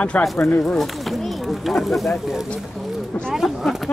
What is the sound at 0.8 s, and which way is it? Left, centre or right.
Speech, centre.